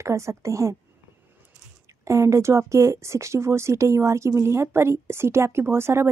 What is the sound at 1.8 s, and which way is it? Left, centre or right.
Speech, right.